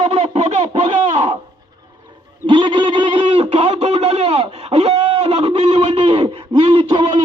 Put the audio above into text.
పొగ పొగ గిల్లి గిల్లి గిల్లి గిల్లి కాలుతూ ఉండాలి. అయ్యో నాకు నీళ్ళు ఇవ్వండి, నీళ్ళు ఇచ్చేవాళ్ళు.